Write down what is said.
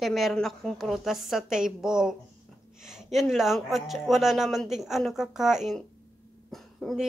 Meron akong prutas sa table. Yun lang. Wala naman ding ano kakain. Hindi.